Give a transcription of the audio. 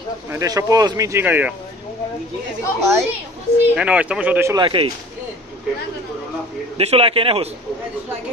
Mas deixou pros mendigos aí, ó. É nóis, tamo junto, deixa o like aí. Deixa o like aí, né, Russo?